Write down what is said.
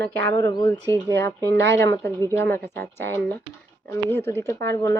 আপনাকে আবারও বলছি যে আপনি নায়রা মাতার ভিডিও আমার কাছে আর চায়েন না, আমি যেহেতু দিতে পারবো না।